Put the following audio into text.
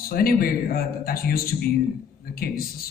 So anyway, that used to be the case.